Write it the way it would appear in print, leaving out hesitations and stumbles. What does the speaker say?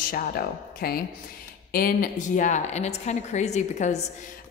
Shadow, okay? And it's kind of crazy because